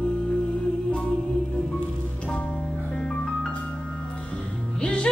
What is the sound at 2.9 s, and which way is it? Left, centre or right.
Music, centre.